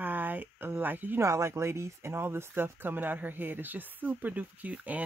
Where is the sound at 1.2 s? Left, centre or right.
Right; by 5.0 s centre.